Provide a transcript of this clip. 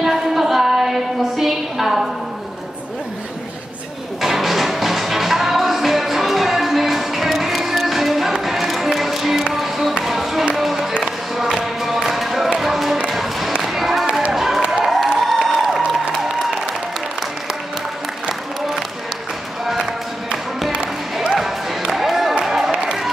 Sind bereit, Musik ab.